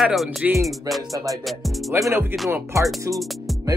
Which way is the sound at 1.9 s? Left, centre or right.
Right.